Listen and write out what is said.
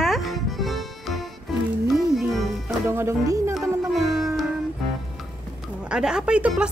Ini di odong-odong Dino teman-teman. Oh, ada apa itu?